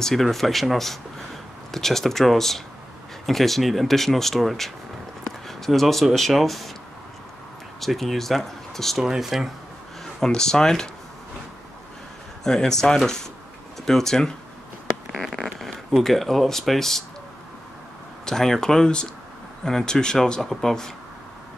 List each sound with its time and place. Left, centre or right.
0.0 s speech: centre
7.8 s speech: centre
8.9 s speech: centre
10.2 s speech: centre
12.4 s speech: centre
15.3 s a sound: centre
16.0 s speech: centre
18.2 s speech: centre